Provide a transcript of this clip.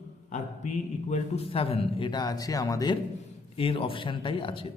R P equal to 7, এটা আছে আমাদের এর অপশানটাই আছে।